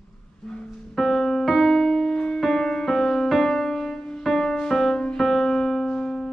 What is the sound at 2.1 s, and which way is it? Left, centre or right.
Music, centre.